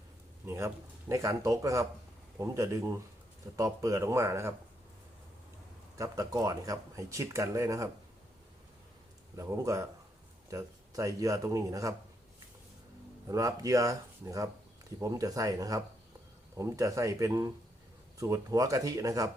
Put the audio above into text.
นี่ครับในการตกนะครับ ผมจะดึง stopper ลงมานะครับ กับตะกร้อนี่ครับให้ชิดกันเลยนะครับ แล้วผมก็ จะใส่เหยื่อตรงนี้นะครับ สำหรับเหยื่อนี่ครับที่ผมจะใส่นะครับ ผมจะใส่เป็น สูตรหัวกะทินะครับ